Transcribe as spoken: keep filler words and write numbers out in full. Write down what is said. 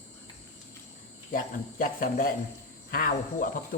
จากอันจักสำได้อันห้าวหัวพัก